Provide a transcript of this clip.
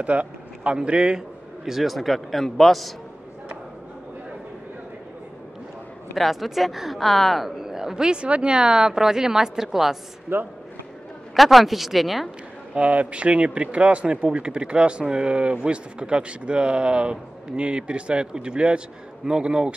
Это Андрей, известный как Энбас. Здравствуйте. Вы сегодня проводили мастер-класс. Да. Как вам впечатление? Впечатление прекрасное, публика прекрасная, выставка, как всегда, не перестает удивлять. Много новых